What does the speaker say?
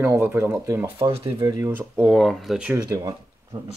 All over the place. I'm not doing my Thursday videos or the Tuesday one.